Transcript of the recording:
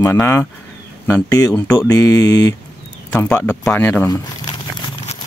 Mana nanti untuk di tampak depannya teman-teman.